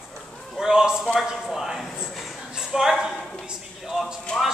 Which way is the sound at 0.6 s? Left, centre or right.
Centre.